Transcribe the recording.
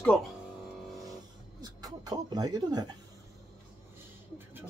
It's quite carbonated, isn't it?